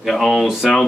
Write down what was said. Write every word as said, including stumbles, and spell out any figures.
Their own sound.